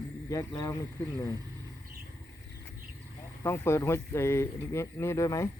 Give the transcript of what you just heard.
แยกแล้วไม่ขึ้นเลย ต้องเปิดหัวไอ้นี่ด้วยไหม?